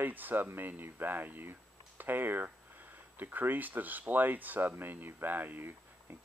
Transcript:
Submenu value, tear, decrease the displayed submenu value, and